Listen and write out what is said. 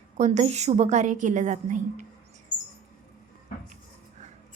कोणतंही शुभकार्य केलं जात नाही.